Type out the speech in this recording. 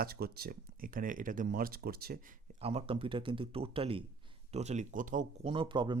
কাজ করছে, এখানে এটাকে মার্জ করছে। আমার কম্পিউটার কিন্তু টোটালি কোথাও কোনো প্রবলেম।